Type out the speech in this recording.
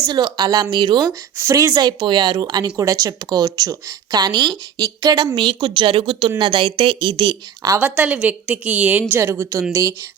అలా మీరు ఫ్రీజ్ అయిపోయారు అని కూడా చెప్పుకోవచ్చు. కానీ ఇక్కడ మీకు జరుగుతున్నదైతే ఇది. అవతలి వ్యక్తికి ఏం జరుగుతుంది?